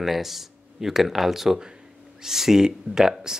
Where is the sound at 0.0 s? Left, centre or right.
Centre.